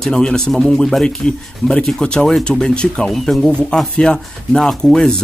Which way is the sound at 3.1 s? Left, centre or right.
Centre.